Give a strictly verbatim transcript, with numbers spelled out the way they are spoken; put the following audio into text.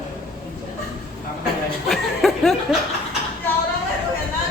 เดี๋ยวเราไม่ดูเห็นนะ